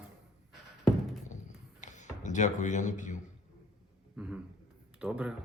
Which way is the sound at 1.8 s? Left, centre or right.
Left.